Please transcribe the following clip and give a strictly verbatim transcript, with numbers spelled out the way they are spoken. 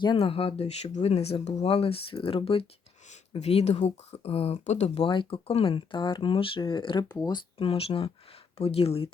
Я нагадую, щоб ви не забували зробити відгук, е, подобайку, коментар, може, репост можна поділитися.